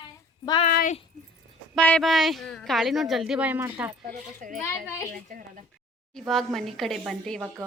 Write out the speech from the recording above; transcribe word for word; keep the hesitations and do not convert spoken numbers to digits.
ಬಾಯ್ ಬಾಯ್ ಬಾಯ್. ಕಾಳಿ ನೋಡಿ, ಜಲ್ದಿ ಬಾಯ್ ಮಾಡ್ತಾ. ಇವಾಗ ಮನೆ ಕಡೆ ಬಂದೆ ಇವಾಗ.